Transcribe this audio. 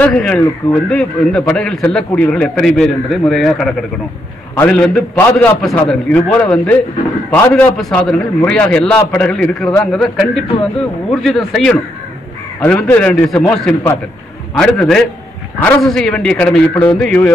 படகுகளுக்கு வந்து இந்த படகுகள் செல்லக்கூடியவர்கள் எத்தனை பேர் என்பதை முறையாக கணக்கெடுக்கணும். அதில் வந்து பாதுகாப்பு சாதனங்கள், இதுபோல வந்து பாதுகாப்பு சாதனங்கள் முறையாக எல்லா படகுகளும் இருக்கிறதாங்கிறத கண்டிப்பாக வந்து ஊர்ஜிதம் செய்யணும். அது வந்து ரெண்டு is most important. அடுத்தது அரசு செய்ய வேண்டிய கடமை. இப்பொழுது வந்து